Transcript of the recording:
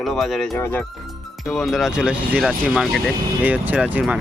চলো বাজারে যাওয়া যাক। তো বন্ধুরা চলে এসেছি রাঁচির মার্কেটে। এই হচ্ছে রাঁচির মার্কেট।